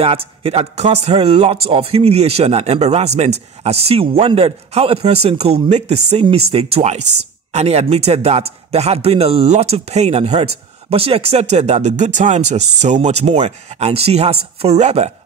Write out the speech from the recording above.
That it had caused her a lot of humiliation and embarrassment as she wondered how a person could make the same mistake twice. Annie admitted that there had been a lot of pain and hurt, but she accepted that the good times are so much more and she has forever